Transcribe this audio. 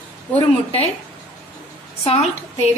ஒரு முட்டை, சால்ட் தேவை.